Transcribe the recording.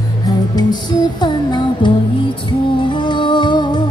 还不是烦恼多一处。